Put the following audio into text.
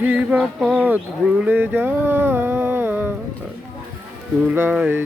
বা পথ ভুলে যায়, তুলায়।